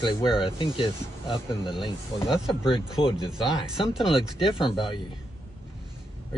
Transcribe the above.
Where I think it's up in the link. Well, that's a pretty cool design. Something looks different about you. Are